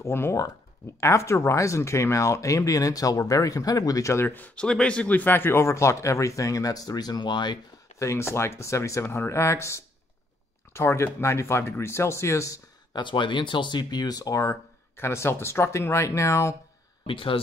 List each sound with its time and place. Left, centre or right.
0.0 s speech: left
4.3 s speech: left
4.6 s speech: centre; by 7.5 s left
8.0 s speech: left
12.9 s speech: left